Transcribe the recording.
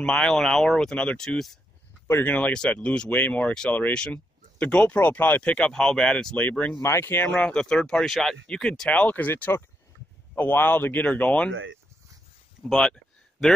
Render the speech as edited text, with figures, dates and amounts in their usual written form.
Mile an hour with another tooth, but you're gonna, like I said, lose way more acceleration. The GoPro will probably pick up how bad it's laboring. My camera, the third party shot, you could tell because it took a while to get her going. Right. But there.